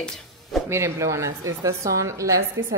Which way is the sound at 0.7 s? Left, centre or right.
Right.